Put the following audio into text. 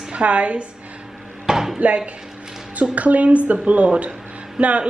Spice, like to cleanse the blood. Now,